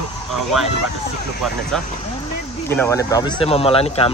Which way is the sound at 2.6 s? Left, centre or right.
Centre.